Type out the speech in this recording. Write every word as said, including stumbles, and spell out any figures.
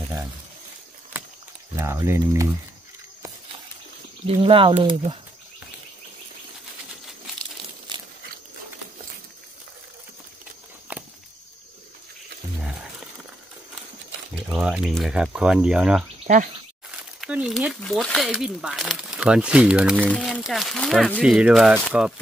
ลาวเลยหนึ่ง ดึงลาวเลยบ่ เดี๋ยวหนึ่งเลยครับคอนเดียวเนาะ จ้ะตัวนี้เฮ็ดบดได้วินบาทเลย คอนสี่อยู่หนึ่ง แม่นจ้ะ คอนสี่หรือว่าก็